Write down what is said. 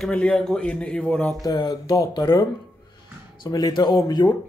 Med Lego in i vårat datarum som är lite omgjort.